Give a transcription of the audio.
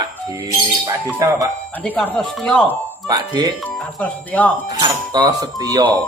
Pak D siapa, Pak? Pak D Kartosetyo. Pak D Kartosetyo. Kartosetyo.